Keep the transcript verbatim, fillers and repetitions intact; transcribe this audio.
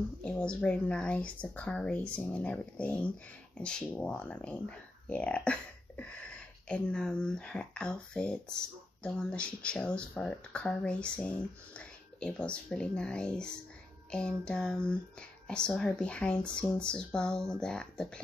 It was really nice, the car racing and everything, and she won. I mean, yeah. And um, her outfits, the one that she chose for car racing, it was really nice. And um, I saw her behind scenes as well, that the